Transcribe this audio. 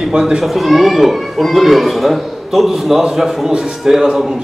Pode deixar todo mundo orgulhoso, né? Todos nós já fomos estrelas algum